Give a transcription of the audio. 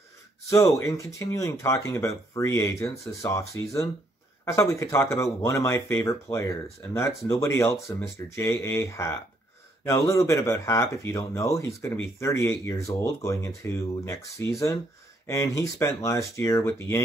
So, in continuing talking about free agents this offseason, I thought we could talk about one of my favorite players, and that's nobody else than Mr. J.A. Happ. Now, a little bit about Happ, if you don't know, he's going to be 38 years old going into next season, and he spent last year with the